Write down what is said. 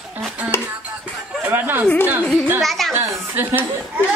Dance, dance, dance, dance.